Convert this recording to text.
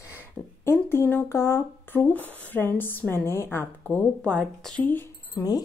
इन तीनों का proof friends मैंने आपको पार्ट 3 में।